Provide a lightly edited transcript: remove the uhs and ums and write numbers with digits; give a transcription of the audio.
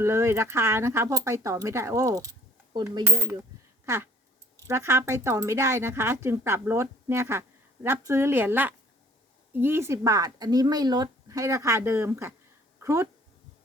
เลยราคานะคะเพราะไปต่อไม่ได้โอ้คนมาเยอะอยู่ค่ะ ราคาไปต่อไม่ได้นะคะ จึงปรับลดเนี่ยค่ะ รับซื้อเหรียญละ20 บาท อันนี้ไม่ลดให้ราคาเดิมค่ะ ครุฑ